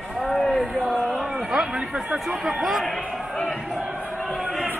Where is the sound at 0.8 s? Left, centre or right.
Centre.